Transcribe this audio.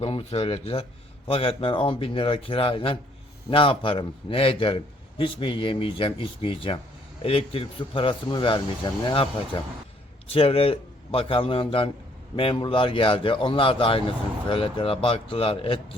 Söylediler. Fakat ben 10 bin lira kirayla ne yaparım, ne ederim? Hiç mi yemeyeceğim, içmeyeceğim? Elektrik su parasımı vermeyeceğim, ne yapacağım? Çevre Bakanlığı'ndan memurlar geldi. Onlar da aynısını söylediler, baktılar, ettiler.